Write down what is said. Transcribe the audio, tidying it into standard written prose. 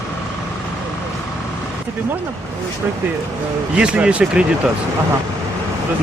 Тобі можна пройти? Если есть аккредитация. Ага.